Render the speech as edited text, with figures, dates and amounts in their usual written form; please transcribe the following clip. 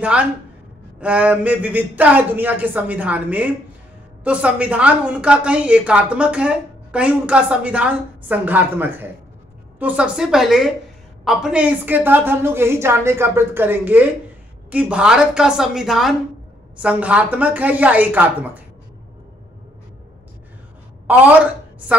संविधान में विविधता है दुनिया के संविधान में, तो संविधान उनका कहीं एकात्मक है, कहीं उनका संविधान संघात्मक है। तो सबसे पहले अपने इसके तहत हम लोग यही जानने का प्रयत्न करेंगे कि भारत का संविधान संघात्मक है या एकात्मक है, और।